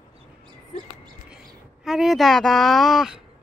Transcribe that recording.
ଆରେ ଦାଦା।